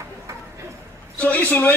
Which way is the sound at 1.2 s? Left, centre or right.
Left.